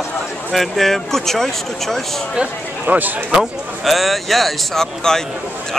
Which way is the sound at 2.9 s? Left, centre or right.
Right.